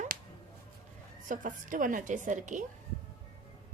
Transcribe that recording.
So first one వచ్చేసరికి.